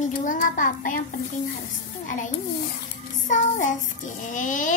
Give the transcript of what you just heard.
Ini juga nggak apa-apa, yang penting harus ada ini. So let's get.